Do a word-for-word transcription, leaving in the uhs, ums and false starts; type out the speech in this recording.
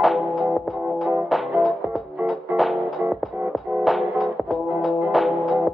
(no speech)